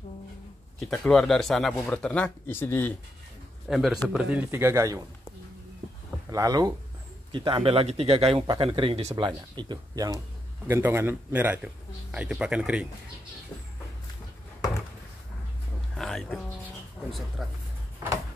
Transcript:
Kita keluar dari sana bubur ternak, isi di ember seperti ini 3 gayung. Lalu kita ambil lagi 3 gayung pakan kering di sebelahnya. Itu yang gentongan merah itu. Nah, itu pakan kering. Nah, itu. Konsentrat.